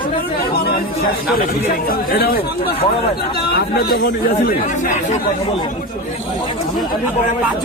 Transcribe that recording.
আপনি তখন ইয়ে ছিলেন।